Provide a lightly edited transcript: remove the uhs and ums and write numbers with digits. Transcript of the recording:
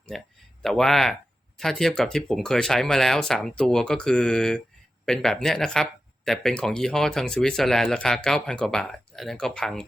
เนี่ยแต่ว่าถ้าเทียบกับที่ผมเคยใช้มาแล้ว 3 ตัวก็คือเป็นแบบเนี้ยนะครับ แต่เป็นของยี่ห้อทางสวิตเซอร์แลนด์ราคา 9,000 กว่าบาท อันนั้นก็พัง